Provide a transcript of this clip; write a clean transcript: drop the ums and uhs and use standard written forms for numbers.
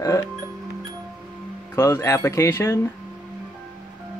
Close application.